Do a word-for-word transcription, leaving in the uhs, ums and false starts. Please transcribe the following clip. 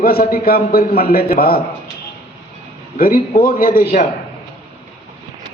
गरिबासाठी काम करीत म्हणल्याच्या बाद गरीब कोण या देशात?